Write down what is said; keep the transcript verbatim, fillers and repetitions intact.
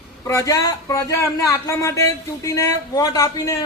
પ્રજા પ્રજા એમને આટલા માટે ચૂંટીને વોટ આપીને.